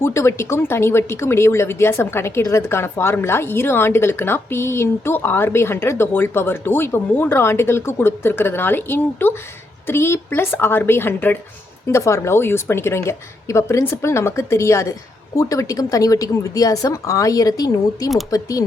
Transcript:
கூட்டு வட்டிக்கும் தனி வட்டிக்கும் இடையே உள்ள வித்தியாசம் கணக்கிடுறதுக்கான formula 2 ஆண்டுகளுக்குனா P into R by 100 the whole power 2. இப்போ 3 ஆண்டுகளுக்கு கொடுத்துருக்கிறதுனால into 3 plus R by 100 இந்த ஃபார்முலாவை யூஸ் பண்ணிக்கிறோம் இங்கே. இப்போ பிரின்சிபல் நமக்கு தெரியாது. கூட்டு வட்டிக்கும் தனி வட்டிக்கும் வித்தியாசம் 1134.